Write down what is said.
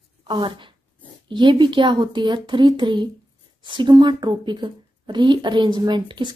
और ये भी क्या होती है, 3,3 सिग्माट्रोपिक रीअरेंजमेंट। किस